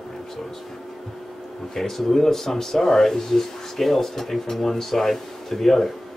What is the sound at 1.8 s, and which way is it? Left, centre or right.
Speech, centre.